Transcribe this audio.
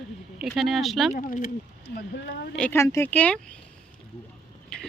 এখানে আসলাম। এখান থেকে।